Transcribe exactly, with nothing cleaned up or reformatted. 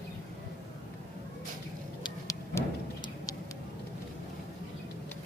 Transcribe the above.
(no speech)